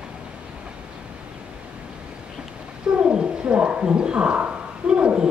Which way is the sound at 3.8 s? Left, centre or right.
Right.